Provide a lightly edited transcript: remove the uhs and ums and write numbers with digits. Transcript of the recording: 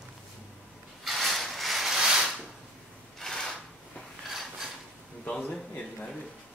Não tão os vermelhos, né, viu?